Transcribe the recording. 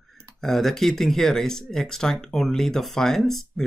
The key thing here is extract only the files. We